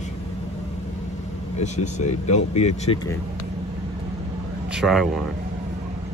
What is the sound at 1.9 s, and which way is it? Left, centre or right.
Speech, left.